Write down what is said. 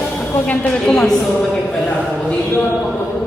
ಹಾಕೋಕೆ ಅಂತ ಬೇಕು. ಸೋಫಾ ಗಿಫ ಎಲ್ಲ ಹಾಕೋಬೋದು, ಇಲ್ಲೂ ಹಾಕೋಬೋದು.